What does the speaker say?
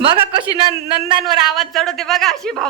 बघा कशी नंदांवर आवाज चढवते बघा अशी भाव.